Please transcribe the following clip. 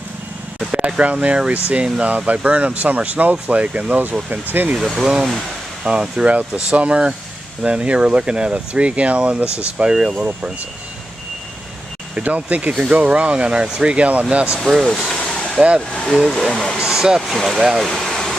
The background there, we've seen Viburnum Summer Snowflake, and those will continue to bloom throughout the summer. And then here we're looking at a 3-gallon. This is Spirea Little Princess. I don't think you can go wrong on our 3-gallon Nest Spruce. That is an exceptional value.